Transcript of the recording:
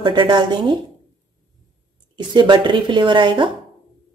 Butter डाल देंगे, इससे बटरी फ्लेवर आएगा।